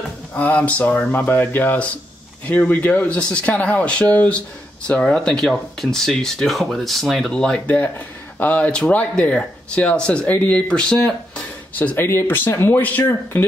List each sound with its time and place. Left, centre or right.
0.3 s speech: centre
7.6 s speech: left